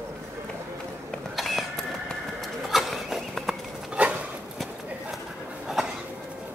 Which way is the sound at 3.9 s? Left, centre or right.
Centre.